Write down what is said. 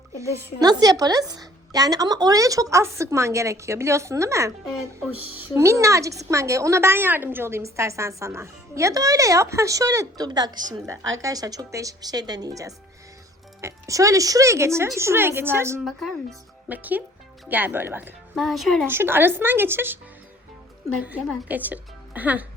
Ya da şuraya. Nasıl yaparız? Yani ama oraya çok az sıkman gerekiyor. Biliyorsun değil mi? Evet, o şu. Minnacık sıkman gerekiyor. Ona ben yardımcı olayım istersen sana. Ya da öyle yap. Ha şöyle dur bir dakika şimdi. Arkadaşlar çok değişik bir şey deneyeceğiz. Şöyle şuraya geçir. Şuraya geçir. Lazım, bakar mısın? Bakayım. Gel böyle bak. Ben şöyle. Şunun arasından geçir. Bekle bak. Geçir. Heh.